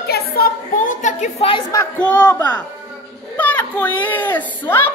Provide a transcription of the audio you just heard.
Que é só puta que faz macumba. Para com isso. Ó.